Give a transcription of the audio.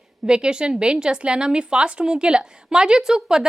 Vacation bench असल्यानं मी fast move केलं. माझी चूक.